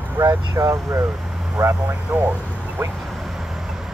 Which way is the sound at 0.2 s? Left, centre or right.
Right.